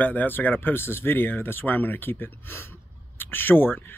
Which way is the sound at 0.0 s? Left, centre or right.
Left.